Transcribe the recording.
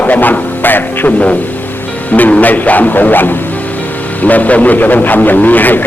ประมาณ 8 ชั่วโมง1 ใน 3ของวัน แล้วก็เมื่อจะต้องทำอย่างนี้ให้